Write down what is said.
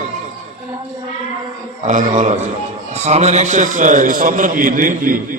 আলহামদুলিল্লাহ ভালো আছে। সামনে নেক্সট স্বপ্ন কি, ড্রিম কি?